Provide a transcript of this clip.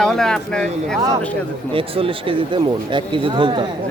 তাহলে আপনি 41 কেজি। 41 কেজিতে মন, 1 কেজি ধলতা।